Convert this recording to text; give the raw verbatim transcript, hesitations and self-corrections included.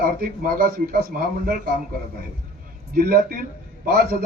आर्थिक मागास विकास महामंडळ काम करत आहे. जिल्ह्यातील पाच हजार.